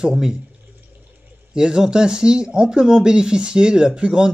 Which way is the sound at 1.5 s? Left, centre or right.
Centre.